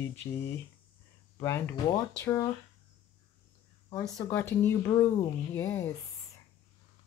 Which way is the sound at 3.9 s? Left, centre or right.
Centre.